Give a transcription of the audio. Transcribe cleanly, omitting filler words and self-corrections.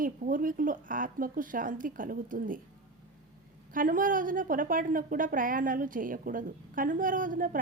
పూర్వీకులు ఆత్మకు శాంతి కలుగుతుంది. కనుమ రోజున పొరపాటున కూడా ప్రయాణాలు చేయకూడదు. కనుమ రోజున.